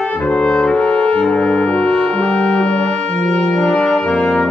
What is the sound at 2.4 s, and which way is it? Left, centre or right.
Music, centre.